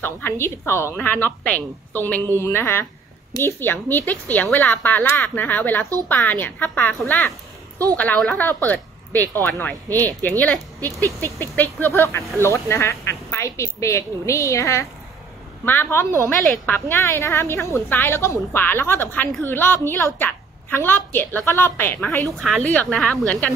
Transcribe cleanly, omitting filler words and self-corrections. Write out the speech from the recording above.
2022 นะคะน็อตแต่งทรงแมงมุมนะคะ มีเสียงมีติ๊กเสียงเวลาปลาลากนะคะ เวลาสู้ปลาเนี่ยถ้าปลาเขาลากสู้กับเราแล้วเราเปิดเบรกอ่อนหน่อยนี่เสียงนี้เลยติ๊กติ๊กติ๊กติ๊กติ๊กเพื่อเพิ่มอรรถรสนะคะอัดไปปิดเบรกอยู่นี่นะคะ มาพร้อมหน่วงแม่เหล็กปรับง่ายนะคะ มีทั้งหมุนซ้ายแล้วก็หมุนขวาแล้วข้อสำคัญคือรอบนี้เราจัดทั้งรอบ 7 แล้วก็รอบ 8 มาให้ลูกค้าเลือกนะคะ เหมือนกัน